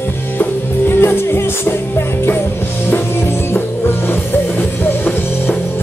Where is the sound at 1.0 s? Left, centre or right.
Left.